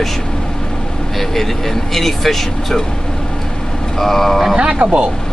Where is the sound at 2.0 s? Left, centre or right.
Centre.